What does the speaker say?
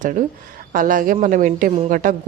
అలాగే మనం ఇంటి ముంగట.